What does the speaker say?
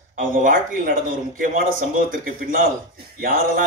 அவங்க வாழ்க்கையில் நடந்த ஒரு முக்கியமான சம்பவத்திற்கு பின்னால் யாரெல்லாம்